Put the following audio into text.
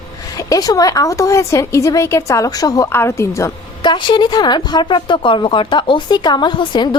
এ সময় আহত হয়েছেন ইজিবাইকের চালক সহ আরও 3 জন। কাশিয়ানী থানার ভারপ্রাপ্ত কর্মকর্তা ওসি কামাল হোসেন।